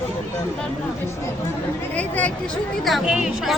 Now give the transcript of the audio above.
এই যে একটি সুতি দাও।